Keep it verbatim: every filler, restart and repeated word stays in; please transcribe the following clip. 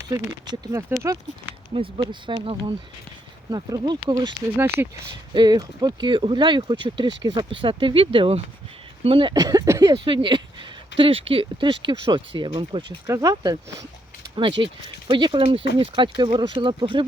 Сьогодні чотирнадцяте жовтня, ми з Борисфеном вон на прогулку вийшли. Значить, е, поки гуляю, хочу трішки записати відео. Мене я сьогодні трішки, трішки в шоці, я вам хочу сказати. Значить, поїхали ми сьогодні з Катькою Ворошила по гриби.